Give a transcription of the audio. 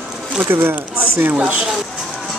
Look at that sandwich.